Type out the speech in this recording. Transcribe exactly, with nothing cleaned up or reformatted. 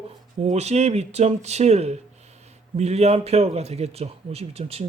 오십이 점 칠 밀리암페어가 되겠죠. 오십이 점 칠.